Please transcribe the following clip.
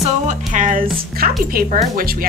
Also has copy paper, which we